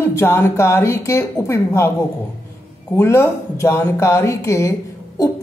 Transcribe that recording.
जानकारी के उपविभागों को, कुल जानकारी के उप।